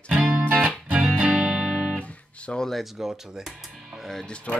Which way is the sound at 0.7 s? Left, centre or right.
Right.